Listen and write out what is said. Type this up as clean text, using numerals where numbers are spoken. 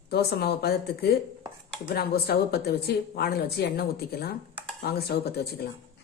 தோசை மாவு பதத்துக்கு இப்போ நம்ம ஸ்டவ் பற்ற வச்சு வானல் வச்சு எண்ணெய் ஊற்றிக்கலாம். வாங்க ஸ்டவ் பற்ற வச்சுக்கலாம்.